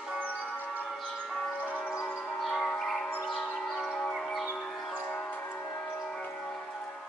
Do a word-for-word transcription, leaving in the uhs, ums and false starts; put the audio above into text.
(no speech)